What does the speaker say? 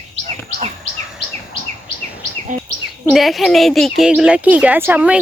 দেখেন এইদিকে এগুলা কি গাছ আম্মু?